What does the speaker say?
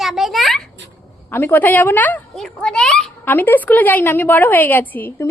যাবে না? আমি কোথায় যাব না? আমি তো স্কুলে যাই না, আমি বড় হয়ে গেছি। তুমি।